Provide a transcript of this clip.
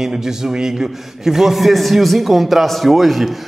De Zuínglio, que você, se os encontrasse hoje,